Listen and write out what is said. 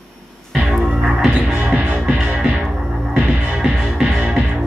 (no speech)